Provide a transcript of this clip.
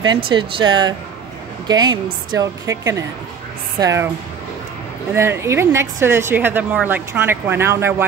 Vintage games still kicking it. So, and then even next to this, you have the more electronic one. I don't know why.